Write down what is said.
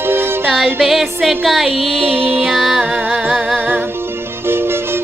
Tal vez se caía.